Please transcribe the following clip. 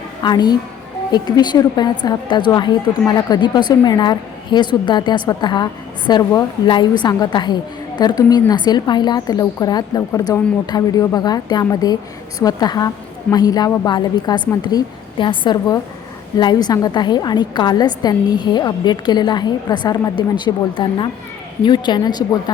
आणि 2100 रुपयाचा हप्ता जो आहे तो तुम्हाला कधीपासून मिळणार हे सुद्धा त्या स्वतः सर्व लाईव्ह सांगत आहे. तर तुम्ही नसेल पाहिला तर लवकरात लवकर जाऊन मोठा व्हिडिओ बघा. त्यामध्ये स्वतः महिला व बालविकास मंत्री त्या सर्व लाईव्ह सांगत आहे आणि कालच त्यांनी हे अपडेट केलेलं आहे प्रसारमाध्यमांशी बोलताना, न्यूज चॅनलशी बोलताना.